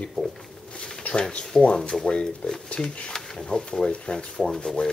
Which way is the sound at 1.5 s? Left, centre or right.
Centre.